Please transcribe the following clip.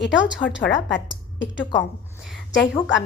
এটাও ঝরঝরা, বাট একটু কম। যাই হোক, আমি।